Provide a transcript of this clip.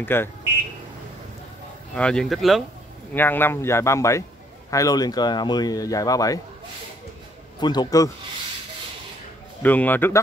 Kề. Diện tích lớn, ngang 5 dài 37, hai lô liền kề 10 dài 37, full thổ cư. Đường trước đất.